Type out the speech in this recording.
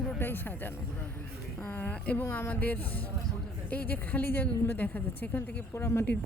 পুরোটাই সাজানো। এবং আমাদের এই যে খালি জায়গাগুলো দেখা যাচ্ছে, এখান থেকে পোড়ামাটির।